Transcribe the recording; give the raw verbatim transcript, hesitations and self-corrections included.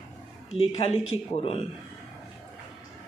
লেখালেখি করুন।